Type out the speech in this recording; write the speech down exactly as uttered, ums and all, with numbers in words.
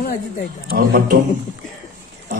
அவர் மற்றும்.